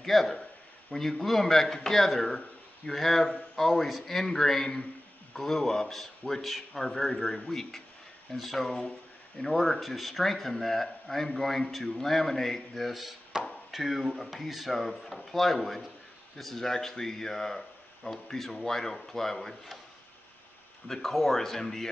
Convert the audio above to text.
Together. When you glue them back together, you have always endgrain glue ups, which are very, very weak. And so in order to strengthen that, I'm going to laminate this to a piece of plywood. This is actually a piece of white oak plywood. The core is MDF.